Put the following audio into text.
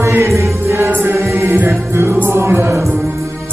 നിത്യതയിലെത്തുവോളവും.